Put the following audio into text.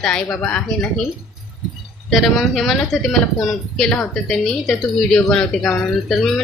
आई बाबा आहे नाही. तर मग हे म्हणत होते, मला फोन केला होता त्यांनी, तर तू व्हिडिओ बनवते का म्हणून. तर मी.